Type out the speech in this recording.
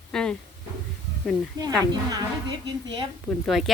เออ พุ่นน่ะ มี 5 กิน 5 มี 10 กิน 10 พุ่นถ้วยแก